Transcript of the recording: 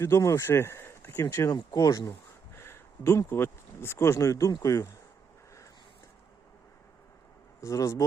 Усвідомивши таким чином кожну думку, от з кожною думкою, з розбором.